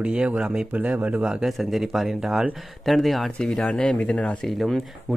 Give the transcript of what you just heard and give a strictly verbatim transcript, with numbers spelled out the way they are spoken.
ஒரு அமைப்பில் வலுவாக சஞ்சரிப்பார் என்றால் தனது ஆட்சி வீடான மிதுன ராசியிலும்.